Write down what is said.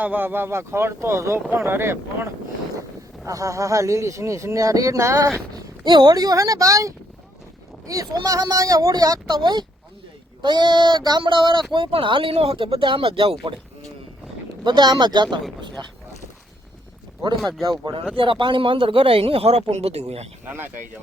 વાહ વાહ વાહ, ખડ તો જો પણ, અરે પણ આહા હા હા, લીલી સિની સિનિયારી ના. એ હોળીઓ હે ને ભાઈ, એ ચોમાસામાં અહીંયા હોળી હાંકતા હોય તો એ ગામડાવાળા કોઈ પણ હાલી ન શકે, બધા આમાં જ જવું પડે, બધા આમાં જ જતા હોય. પછી આ હોળીમાં જ જવું પડે. અત્યારે આ પાણીમાં અંદર ગરાય નહીં, હરપું બધું હોય અહીંયા. ના ના, કઈ.